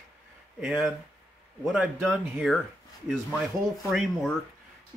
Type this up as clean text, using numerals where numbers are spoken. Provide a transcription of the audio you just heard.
And what I've done here is my whole framework.